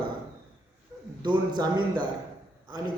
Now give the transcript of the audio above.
दोन जामीनदार आणि.